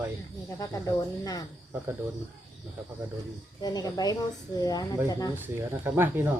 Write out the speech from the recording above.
นี่ก็ผักกระโดนน้ ผักกระโดนนะครับผักกระโดน ำเดี๋ยวนี้ก็ใบหูเสือนะ ใบ จ๊ะเนาะ หูเสือนะครับมาพี่น้อง